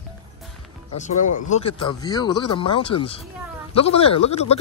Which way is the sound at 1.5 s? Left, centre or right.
Centre.